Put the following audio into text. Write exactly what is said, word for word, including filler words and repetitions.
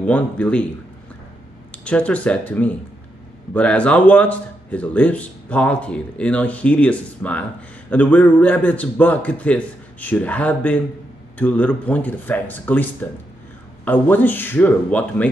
Won't believe, Chester said to me. But as I watched, his lips parted in a hideous smile, and where rabbit's buck teeth should have been, two little pointed fangs glistened. I wasn't sure what to make.